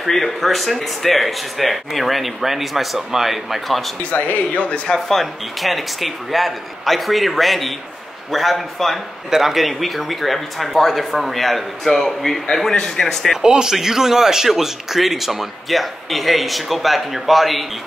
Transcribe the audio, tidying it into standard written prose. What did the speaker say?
Create a person, it's there, it's just there. Me and Randy, Randy's my conscience. He's like, hey, yo, let's have fun. You can't escape reality. I created Randy. We're having fun. That I'm getting weaker and weaker every time, farther from reality. So Edwin is just gonna stand. Oh, so you doing all that shit was creating someone? Yeah. Hey, you should go back in your body. You